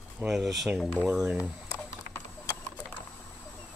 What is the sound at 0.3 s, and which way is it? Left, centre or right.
Speech, centre.